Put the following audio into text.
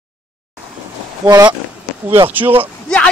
Voilà, ouverture.